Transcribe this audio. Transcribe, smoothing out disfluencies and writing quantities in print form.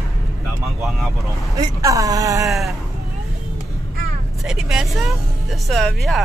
Daar man gua ngapro. Ah. Zijn die mensen? Dus ja.